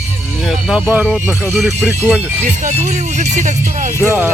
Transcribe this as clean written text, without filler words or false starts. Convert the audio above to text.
Нет, наоборот, на ходулях прикольно. Без ходули уже все так сто раз Да.